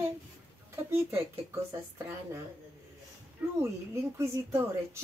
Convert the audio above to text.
Capite che cosa strana? Lui, l'inquisitore,